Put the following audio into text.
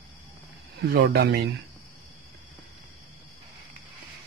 Rhodamine.